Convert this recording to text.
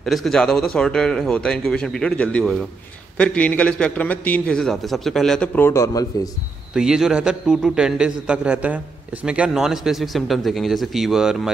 Risk ज़्यादा होता है, शॉर्टर होता है, इंक्यूबेशन पीरियड जल्दी होएगा। फिर क्लिनिकल स्पेक्ट्रम में तीन फेजेस आते हैं। सबसे पहले आता है प्रोड्रोमल फेज, तो ये जो रहता है 2 to 10 days तक रहता है। इसमें क्या non specific symptoms देखेंगे, जैसे फीवर,